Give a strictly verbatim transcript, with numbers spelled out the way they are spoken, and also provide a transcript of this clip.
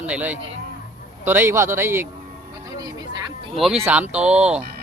ได้เลย ตัวใดอีกพ่อตัวใดอีก ตัวนี้มีสามตัว หมูมีสามตัว